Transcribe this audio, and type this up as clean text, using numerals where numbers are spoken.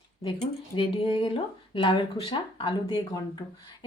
দেখুন রেডি হয়ে গেল লাউয়ের খোসা আলু দিয়ে ঘন্ট।